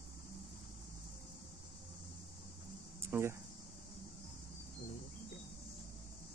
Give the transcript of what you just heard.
Iya.